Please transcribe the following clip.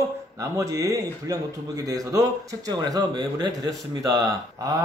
나머지 불량 노트북에 대해서도 책정을 해서 매입을 해드렸습니다.